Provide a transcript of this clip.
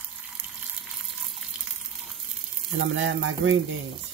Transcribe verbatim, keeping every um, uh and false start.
And I'm gonna add my green beans.